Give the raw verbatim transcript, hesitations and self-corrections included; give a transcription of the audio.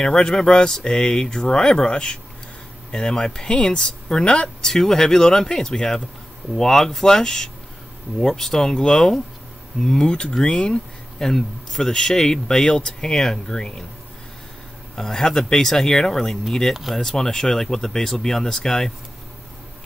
A regiment brush, a dry brush, and then my paints, we're not too heavy load on paints. We have Waaagh Flesh, Warpstone Glow, Moot Green, and for the shade, Biel-Tan Green. Uh, I have the base out here. I don't really need it, but I just want to show you like what the base will be on this guy.